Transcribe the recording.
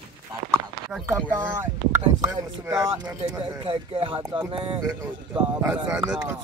Kata. Keke hatane.